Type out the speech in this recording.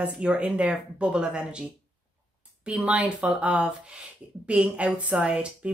You're in their bubble of energy. Be mindful of being outside. Be